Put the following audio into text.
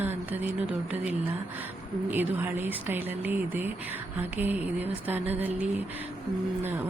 ಅಂಥದ್ದೇನು ದೊಡ್ಡದಿಲ್ಲ, ಇದು ಹಳೆ ಸ್ಟೈಲಲ್ಲೇ ಇದೆ. ಹಾಗೆ ಈ ದೇವಸ್ಥಾನದಲ್ಲಿ.